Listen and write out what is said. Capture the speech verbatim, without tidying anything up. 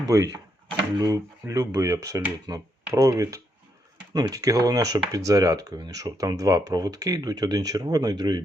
Любий, лю, любий абсолютно провід. Ну, тільки головне, щоб під зарядкою він йшов. Там два проводки йдуть, один червоний, другий.